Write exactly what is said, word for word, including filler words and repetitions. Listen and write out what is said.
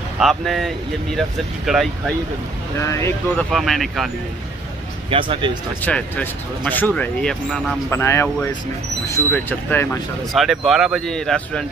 आपने ये मीर अफजल की कढ़ाई खाई है कभी? एक दो दफ़ा मैंने खा ली है। कैसा टेस्ट? अच्छा है, टेस्ट मशहूर है, ये अपना नाम बनाया हुआ है इसने, मशहूर है, चलता है माशाल्लाह। साढ़े बारह बजे रेस्टोरेंट।